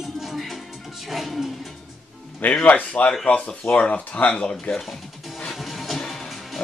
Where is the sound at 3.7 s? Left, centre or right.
Left.